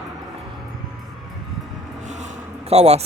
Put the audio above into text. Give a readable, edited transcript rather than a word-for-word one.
Koła.